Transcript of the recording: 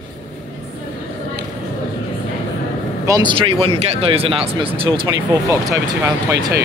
Bond Street wouldn't get those announcements until 24th of October 2022.